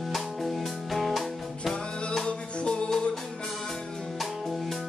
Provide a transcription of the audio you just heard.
Trial before denial.